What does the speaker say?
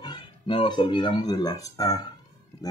No nos olvidamos de las A.